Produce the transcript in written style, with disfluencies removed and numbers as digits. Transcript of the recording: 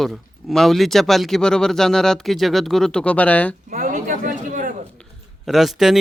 माऊलीच्या पालखीबरोबर जाणार आहात की जगद्गुरु तुकोबाराया? रस्त्याने.